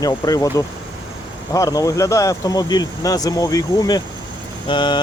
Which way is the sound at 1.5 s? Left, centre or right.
Centre.